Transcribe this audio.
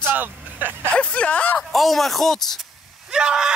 Hefla? Oh mijn god. Ja!